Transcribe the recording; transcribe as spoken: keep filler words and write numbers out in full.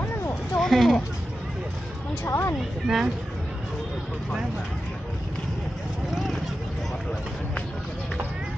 ចូលមិនច្រើន ណា។